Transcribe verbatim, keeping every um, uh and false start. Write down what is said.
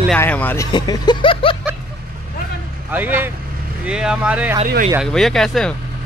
ले आए हमारे। आइए, ये हमारे हरी भैया। भैया कैसे हो?